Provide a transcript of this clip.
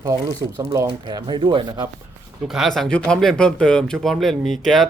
ทองลูกสูบสำรองแถมให้ด้วยนะครับ ลูกค้าสั่งชุดพร้อมเล่นเพิ่มเติมชุดพร้อมเล่นมีแก๊ส